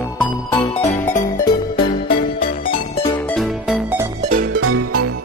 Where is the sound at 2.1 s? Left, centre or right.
Left.